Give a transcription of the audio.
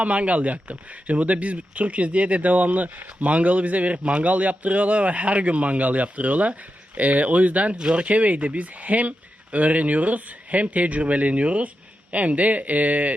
Mangal yaktım. Şimdi burada biz Türk'üz diye de devamlı mangalı bize verip mangal yaptırıyorlar ve her gün mangal yaptırıyorlar. O yüzden Workaway'de biz hem öğreniyoruz hem tecrübeleniyoruz hem de